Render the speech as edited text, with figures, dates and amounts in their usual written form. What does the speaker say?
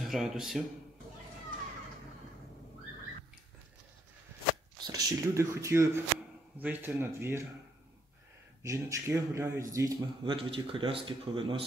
Градусів. Старші люди хотіли б вийти на двір. Жіночки гуляють з дітьми, ледве ті коляски повиносили.